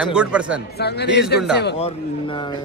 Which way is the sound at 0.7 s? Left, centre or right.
Left.